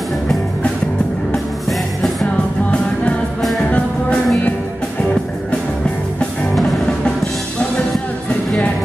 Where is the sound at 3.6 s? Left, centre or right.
Centre.